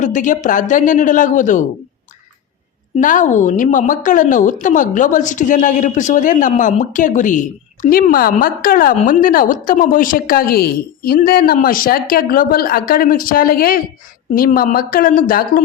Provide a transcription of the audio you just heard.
ಅಭಿವೃದ್ಧಿಗೆ ಪ್ರಾಧಾನ್ಯ ನೀಡಲಾಗುವುದು. ನಾವು ನಿಮ್ಮ ಮಕ್ಕಳನ್ನು ಉತ್ತಮ ಗ್ಲೋಬಲ್ ಸಿಟಿಜನ್ ಆಗಿ ರೂಪಿಸುವುದೇ ನಮ್ಮ ಮುಖ್ಯ ಗುರಿ. ನಿಮ್ಮ ಮಕ್ಕಳ ಮುಂದಿನ ಉತ್ತಮ ಭವಿಷ್ಯಕ್ಕಾಗಿ ಇಂದೇ ನಮ್ಮ ಶಾಕ್ಯ ಗ್ಲೋಬಲ್ ಅಕಾಡೆಮಿಕ್ ಶಾಲೆಗೆ ನಿಮ್ಮ ಮಕ್ಕಳನ್ನು ದಾಖಲು.